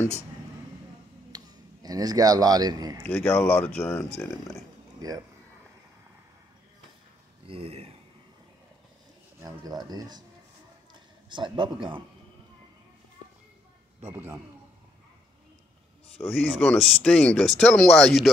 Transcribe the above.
And it's got a lot in here. It got a lot of germs in it, man. Yep. Yeah. Now we do like this. It's like bubble gum. Bubble gum. So he's going to steam this. Tell him why you do.